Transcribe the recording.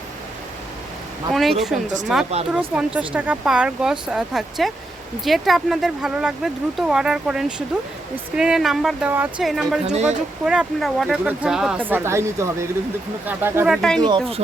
অনেক সুন্দর, মাত্র 50 টাকা পার গজ থাকছে। যেটা আপনাদের ভালো লাগবে দ্রুত অর্ডার করেন। শুধু স্ক্রিনে নাম্বার দেওয়া আছে, এই নাম্বারে যোগাযোগ করে আপনারা অর্ডার কনফার্ম করতে পারবেন। তাই নিতে হবে, এগুলো কিন্তু কোনো কাটাকাটি পুরাটাই নিতে হবে।